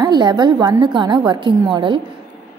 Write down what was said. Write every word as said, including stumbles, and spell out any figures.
Level ஒன்னுக்கான working model.